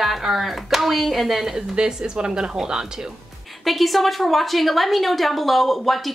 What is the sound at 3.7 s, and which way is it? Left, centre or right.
A woman's voice, centre.